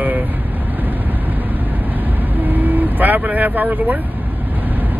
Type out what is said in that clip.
5.5 hours away.